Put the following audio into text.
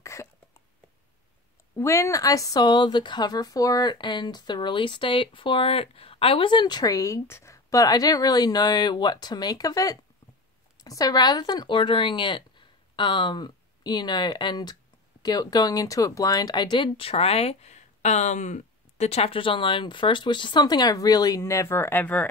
When I saw the cover for it and the release date for it, I was intrigued, but I didn't really know what to make of it. So rather than ordering it, you know, and going into it blind, I did try the chapters online first, which is something I really never, ever,